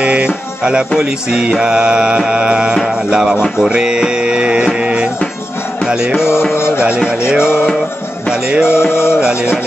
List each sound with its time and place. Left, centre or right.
0.0 s music: centre
6.5 s music: left
8.3 s music: centre
8.6 s music: left